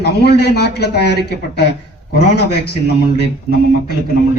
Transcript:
நம்மளுடைய நாட்டில் தயாரிக்கப்பட்ட கொரோனா வேக்சின் நம்ம மக்களுக்கு, நம்மளுடைய.